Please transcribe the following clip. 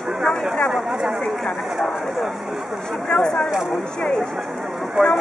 N-au treabă cu biserica mea. Și vreau să ajung și aici. N-am.